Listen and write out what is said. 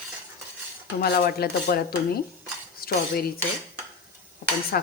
तुम्हाला वाटलं तर परत तुम्ही स्ट्रॉबेरीचे आपण साखर.